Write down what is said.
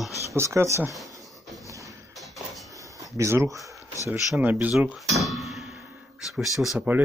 Спускаться без рук, совершенно без рук. Спустился по лестнице.